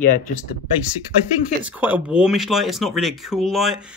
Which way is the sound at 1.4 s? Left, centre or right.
Centre.